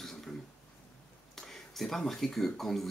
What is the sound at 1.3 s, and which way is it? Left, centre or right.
Speech, centre.